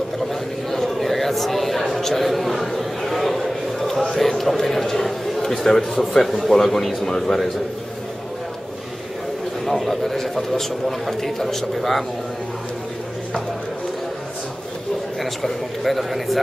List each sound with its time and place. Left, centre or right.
0.3 s a sound: centre
5.4 s a man's voice: centre
6.2 s a man's voice: centre
6.5 s a man's voice: centre
9.7 s a man's voice: centre
15.4 s a man's voice: centre